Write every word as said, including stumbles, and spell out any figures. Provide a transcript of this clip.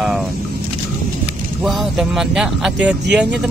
Wow, temannya ada hadiahnya teman.